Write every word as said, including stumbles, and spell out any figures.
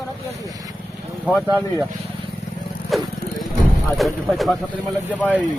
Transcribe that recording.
છ ચાલીસ. આ જજભાઈ, છ છત્રીમાં લખજે ભાઈ.